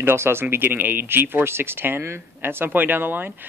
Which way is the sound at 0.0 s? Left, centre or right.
Right.